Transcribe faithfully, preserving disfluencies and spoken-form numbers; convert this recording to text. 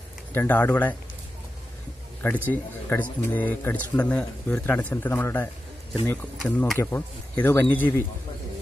രണ്ട് ആടുകളെ കടിച്ച് കടിച്ച് കടിച്ചിട്ടുണ്ടെന്ന് വിവരത്തിനടിസ്ഥാനത്തിൽ നമ്മളിവിടെ ചെന്ന് ചെന്ന് നോക്കിയപ്പോൾ ഏതോ വന്യജീവി.